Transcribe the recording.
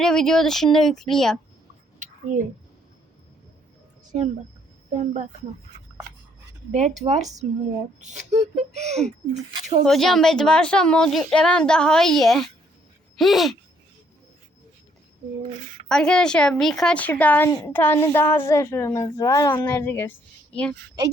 Video dışında yükleyeyim. İyi. Sen bak. Ben bakmam. Bed Wars mod. Çok saçma. Hocam Bed varsa mod yüklemem daha iyi. Arkadaşlar, birkaç tane daha zırhımız var. Onları da göstereyim.